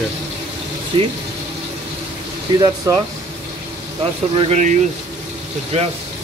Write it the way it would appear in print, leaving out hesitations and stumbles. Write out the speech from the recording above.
See? See that sauce? That's what we're going to use to dress.